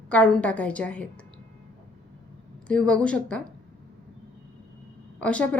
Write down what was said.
काढून टाकायचे आहेत. तुम्ही बघू शकता अशा.